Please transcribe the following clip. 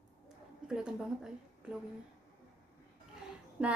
Ini kelihatan banget ay glowingnya. Nah,